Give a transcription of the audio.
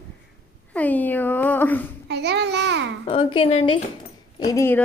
అయ్యో, ఓకేనండి, ఇది.